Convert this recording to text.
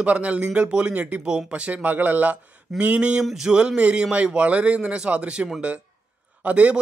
പറഞ്ഞാൽ നിങ്ങൾ പോലും ഞെട്ടിപ്പോവും. പക്ഷേ മകളല്ല, മീനയും ജുവൽ മേരിയുമായി വളരെ തന്നെ സാദൃശ്യമുണ്ട്. അതേപോലെ.